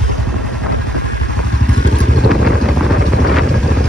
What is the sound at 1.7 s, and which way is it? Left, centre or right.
Vehicle, right.